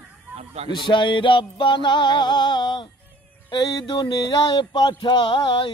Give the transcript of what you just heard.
সাই রাব্বানা এই দুনিয়ায় পাঠাই।